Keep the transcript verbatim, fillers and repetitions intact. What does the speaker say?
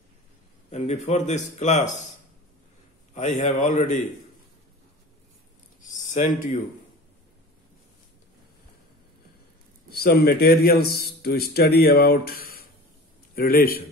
And before this class, I have already sent you some materials to study about relation.